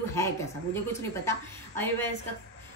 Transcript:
है कैसा, मुझे कुछ नहीं पता। अरे मैं इसका।